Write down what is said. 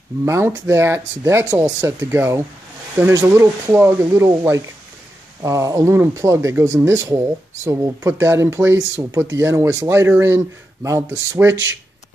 Mount that, so that's all set to go. Then there's a little plug, a little like aluminum plug that goes in this hole. So we'll put that in place. We'll put the NOSLighter in, mount the switch.